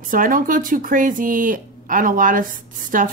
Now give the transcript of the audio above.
So I don't go too crazy on a lot of stuff.